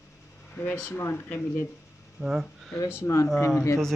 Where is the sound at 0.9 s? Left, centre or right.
Left.